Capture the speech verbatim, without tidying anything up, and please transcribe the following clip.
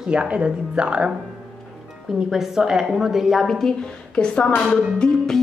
Ed è di Zara. Quindi questo è uno degli abiti che sto amando di più.